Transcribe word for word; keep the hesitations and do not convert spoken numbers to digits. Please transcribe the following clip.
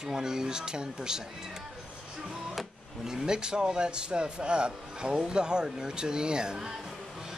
You want to use ten percent. When you mix all that stuff up, hold the hardener to the end.